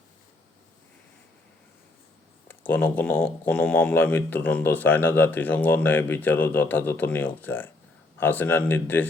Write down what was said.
কোনো মামলায় মৃত্যুদণ্ড চায় না জাতিসংঘ, ন্যায় বিচার ও যথাযথ নিয়োগ চায়। হাসিনার নির্দেশ।